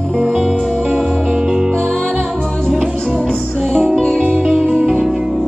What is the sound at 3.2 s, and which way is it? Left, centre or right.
Music, centre.